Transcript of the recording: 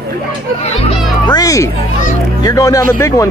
Bree, you're going down the big one.